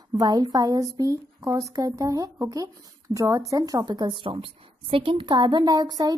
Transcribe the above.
Wild fires भी cause करता है। Okay, droughts and tropical storms. Second, carbon dioxide.